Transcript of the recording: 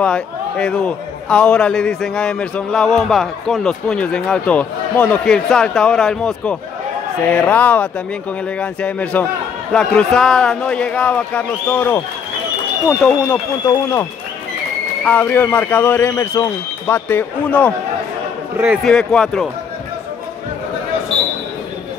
Edu. Ahora le dicen a Emerson la bomba con los puños en alto. Mono Gil salta ahora el Mosco. Cerraba también con elegancia Emerson. La cruzada no llegaba Carlos Toro. Punto uno, punto uno. Abrió el marcador Emerson. Bate 1, recibe 4.